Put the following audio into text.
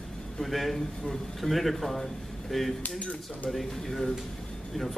Who committed a crime, they've injured somebody, either,